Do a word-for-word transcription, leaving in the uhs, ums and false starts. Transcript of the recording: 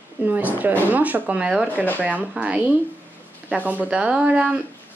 Nuestro hermoso comedor que lo pegamos ahí, la computadora.